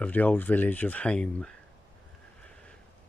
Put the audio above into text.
Of the old village of Hame.